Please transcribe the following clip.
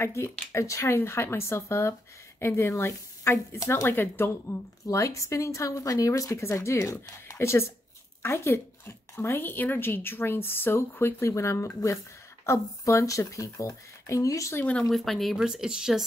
I try and hype myself up, and then like, it's not like I don't like spending time with my neighbors, because I do. It's just, I get my energy drained so quickly when I'm with a bunch of people. And usually when I'm with my neighbors, it's just